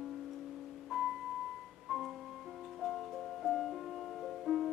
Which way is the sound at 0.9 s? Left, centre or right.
Centre.